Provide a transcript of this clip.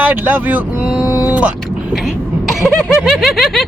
Love you.